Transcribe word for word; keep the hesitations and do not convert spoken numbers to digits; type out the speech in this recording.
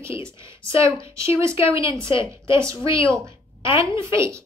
So she was going into this real envy.